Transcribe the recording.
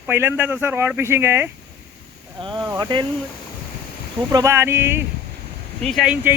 पहिल्यांदाच असं rod fishing आहे. हॉटेल सुप्रभा आणि सी शाईनच्या.